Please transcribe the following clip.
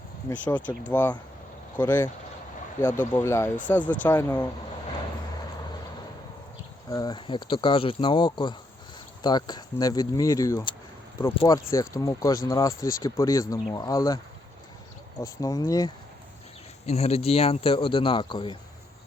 Мішочок два кори я додаю. Все, звичайно, як то кажуть, на око, так не відмірюю в пропорціях, тому кожен раз трішки по-різному, але основні інгредієнти одинакові.